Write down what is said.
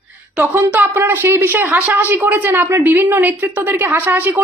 তখন তো আপনারা সেই বিষয়ে হাসাহাসি করেছেন, আপনার বিভিন্ন নেতৃত্বদেরকে হাসাহাসি।